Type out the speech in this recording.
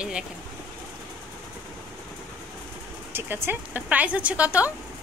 এই দেখেন, ঠিক আছে। প্রাইস হচ্ছে কত?